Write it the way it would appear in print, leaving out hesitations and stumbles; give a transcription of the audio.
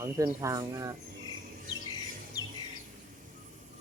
เส้นทางนะฮะ